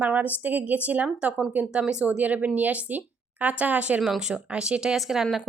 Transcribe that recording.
বাংলাদেশ থেকে গেছিলাম তখন কিন্তু আমি সৌদি আরবে নিয়ে আসছি কাঁচা হাঁসের মাংস, আর সেটাই আজকে রান্না।